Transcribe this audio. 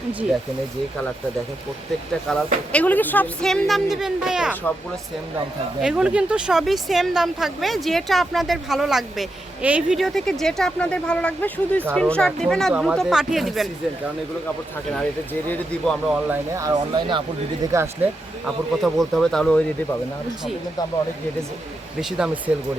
দেখেন এই যে কালারটা দেখেন, প্রত্যেকটা কালার। এগুলো কি সব সেম দাম দিবেন ভাইয়া? সবগুলো সেম দাম থাকবে। এগুলো কিন্তু সবই সেম দাম থাকবে। যেটা আপনাদের ভালো লাগবে এই ভিডিও থেকে, যেটা আপনাদের ভালো লাগবে শুধু স্ক্রিনশট দিবেন আর দ্রুত পাঠিয়ে দিবেন। সিজন, কারণ এগুলো কাপড় থাকে না। আর এটা যে রেটে দিব আমরা অনলাইনে, আর অনলাইনে আপুর ভিডিও দেখে আসলে আপুর কথা বলতে হবে, তাহলে ওই রেটে পাবেন না। আর শপে কিন্তু আমরা অনেক রেটে বেশি দামে সেল করি।